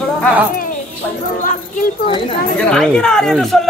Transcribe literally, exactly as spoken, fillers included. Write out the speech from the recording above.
ஐயனார் என்று சொல்ல.